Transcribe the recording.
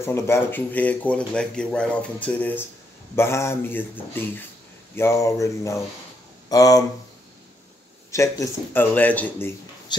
From the Battle Truth headquarters, let's get right off into this. Behind me is the thief. Y'all already know. Check this allegedly.